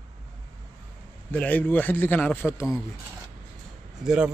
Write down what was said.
هذا العيب الوحيد اللي كنعرف في الطوموبيل. هادي راه.